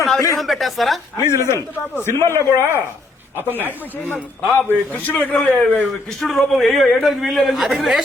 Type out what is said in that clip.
నా విగ్రహం పెట్టేస్తారా? Please listen. సినిమాల్లో కూడా అతన్ని కృష్ణుడు విగ్రహం, కృష్ణుడు రూపం వేయడానికి వీల్లేదని చెప్పి.